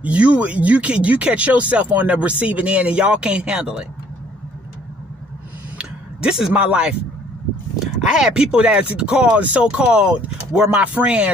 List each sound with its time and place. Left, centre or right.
0.0 s speech: centre
5.8 s speech: centre